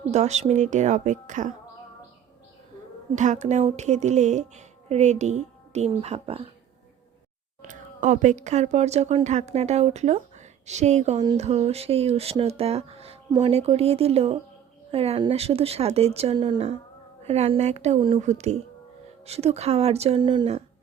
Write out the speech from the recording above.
10 মিনিটের অপেক্ষা। ঢাকনা উঠিয়ে দিলে রেডি ডিম ভাপা। অপেক্ষার পর যখন ঢাকনাটা উঠল, সেই গন্ধ, সেই উষ্ণতা মনে করিয়ে দিল, রান্না শুধু স্বাদের জন্য না, রান্না একটা অনুভূতি, শুধু খাওয়ার জন্য না।